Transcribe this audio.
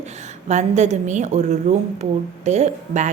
வந்ததுமே ஒரு ரூம் போட்டு பேக்.